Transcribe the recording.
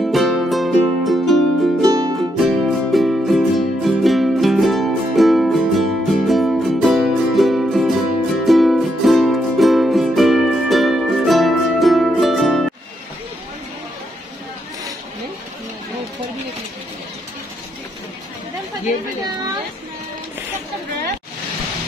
ये भी है।